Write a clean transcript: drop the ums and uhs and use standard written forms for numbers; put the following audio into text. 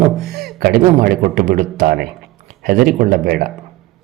ಕಡಿಮೆ ಮಾಡಿಕೊಟ್ಟು ಬಿಡುತ್ತಾನೆ. ಹೆದರಿಕೊಳ್ಳಬೇಡ.